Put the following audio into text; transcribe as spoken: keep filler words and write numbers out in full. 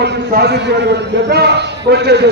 సాధించినటువంటి జత వచ్చే.